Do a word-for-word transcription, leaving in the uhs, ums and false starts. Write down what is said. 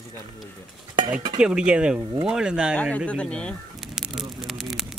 வைக்க பிடிக்காத ஓல் இந்த ரெண்டு.